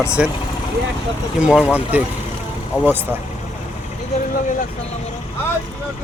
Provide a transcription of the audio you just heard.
পারছেন কি মর্মান্তিক অবস্থা।